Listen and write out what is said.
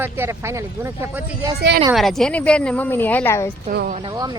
અત્યારે ફાઇનલી ગુણખિયા પહોંચી ગયા છે અને અમારા જેની બેન ને મમ્મીની હાલ આવે છે તો અને અમને.